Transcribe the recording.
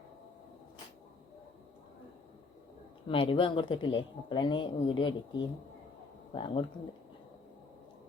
മരുവ് വാങ്ങി കൊടുത്തിട്ടില്ലേ, അപ്പോഴന്നെ video edit ചെയ്യും. വാങ്ങി കൊടുക്കുന്നുണ്ട്.